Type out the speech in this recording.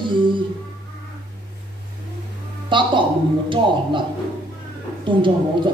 Tab tom mus yuav roj lawm, tus nraug vauv txawm.